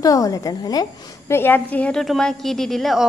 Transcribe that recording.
হ'লহেঁতেন, হয়নে? ইয়াত যিহেতু তোমাৰ কি দি দিলে?